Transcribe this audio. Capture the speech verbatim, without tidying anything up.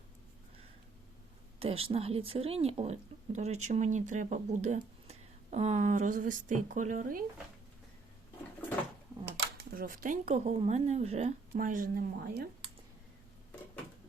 Теж на гліцерині. Ой, до речі, мені треба буде розвести кольори. От, жовтенького у мене вже майже немає.